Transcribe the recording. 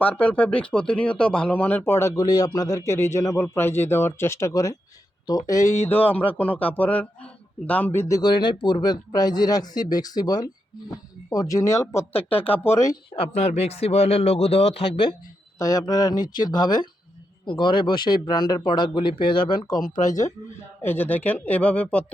Purple fabrics প্রতিনিয়ত ভালো মানের প্রোডাক্টগুলি আপনাদেরকে রিজনেবল প্রাইজে দেওয়ার চেষ্টা করে। তো এই ঈদও আমরা কোনো কাপড়ের দাম বৃদ্ধি করি নাই, পূর্বের প্রাইজই রাখছি। বেক্সি বয়েল অরিজিনাল, প্রত্যেকটা কাপড়েই আপনার বেক্সি বয়েলের লোগো দেওয়া থাকবে। তাই আপনারা নিশ্চিতভাবে ঘরে বসেই ব্র্যান্ডের প্রোডাক্টগুলি পেয়ে যাবেন কম প্রাইজে। এই যে দেখেন, এভাবে প্রত্যেক।